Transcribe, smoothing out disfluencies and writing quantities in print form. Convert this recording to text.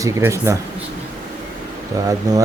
શ્રી કૃષ્ણ. તો આજનું.